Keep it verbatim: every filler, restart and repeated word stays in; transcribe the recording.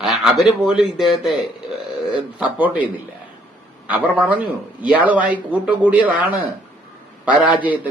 അവര് പോലും ഇദ്ദേഹത്തെ സപ്പോർട്ട് ചെയ്തില്ല. അവർ പറഞ്ഞു, ഇയാളുമായി കൂട്ടുകൂടിയതാണ് പരാജയത്തിന്.